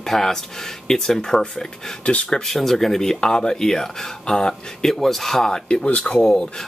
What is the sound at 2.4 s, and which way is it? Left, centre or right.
Speech, centre.